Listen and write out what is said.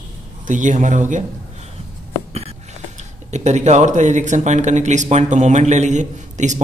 तो ये हमारा हो गया। एक तरीका और था ये रिएक्शन फाइंड करने के लिए, इस पॉइंट पर मोमेंट ले लीजिए, तो इस।